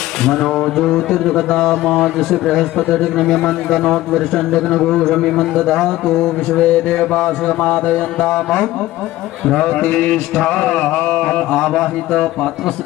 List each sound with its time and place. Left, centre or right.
0.3 s a man's voice: centre
2.1 s a man's voice: centre
7.1 s music: centre
8.3 s a man's voice: centre